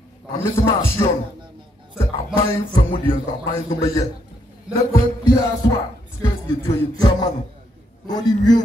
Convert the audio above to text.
Maame nso ma ahyɛ no sɛ aban fa mu deɛ nso aban nso bɛyɛ na kwan biara so a sika si yɛtua ma no na ɔde wie.